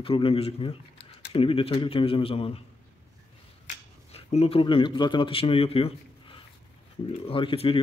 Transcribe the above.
Problem gözükmüyor. Şimdi bir detaylı bir temizleme zamanı. Bunda problem yok. Zaten ateşleme yapıyor. Hareket veriyor.